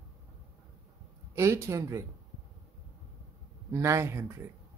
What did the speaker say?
800, 900.